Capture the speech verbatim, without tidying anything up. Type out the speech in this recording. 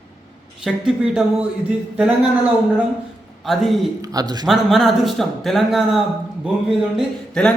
శక్తిపీఠము ఇది తెలంగాణలో ఉండడం అది అదృష్టం. మన మన అదృష్టం. తెలంగాణ భూమి మీద ఉండి తెలంగాణ.